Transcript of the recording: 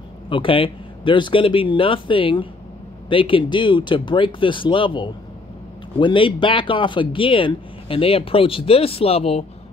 Okay, there's going to be nothing they can do to break this level. When they back off again and they approach this level,